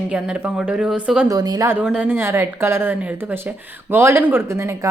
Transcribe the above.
എനിക്ക് അന്നേരം അങ്ങോട്ടൊരു സുഖം തോന്നിയില്ല. അതുകൊണ്ട് തന്നെ ഞാൻ റെഡ് കളർ തന്നെ എടുത്തു. പക്ഷേ ഗോൾഡൻ കൊടുക്കുന്നതിനേക്കാൾ.